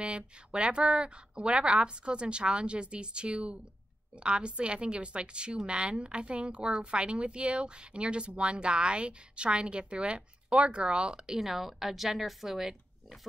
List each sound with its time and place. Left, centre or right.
0.0 s a woman's voice: right; by 13.3 s centre